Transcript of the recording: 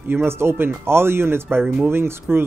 You must open all the units by removing screws